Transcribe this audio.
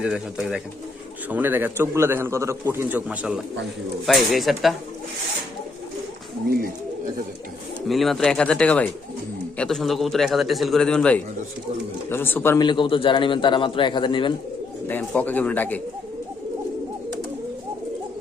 দেখেন তো, দেখেন সামনে দেখেন চোখগুলো দেখেন কতটা কঠিন চোখ মাশাআল্লাহ। ভাই রেসারটা মিলি 1000 টাকা। মিলি মাত্র 1000 টাকা ভাই। এত সুন্দর কবুতর 1000 টাকা সেল করে দিবেন ভাই। এটা সুপার মিলি। দর্শক সুপার মিলি কবুতর যারা নেবেন তারা মাত্র 1000 নেবেন। দেখেন ককা কেমন ডাকে।